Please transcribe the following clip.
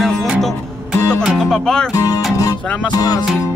Junto con el compa Bar. Suena más o menos así.